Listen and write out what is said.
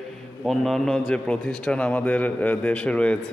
অন্যান্য যে প্রতিষ্ঠান আমাদের দেশে রয়েছে।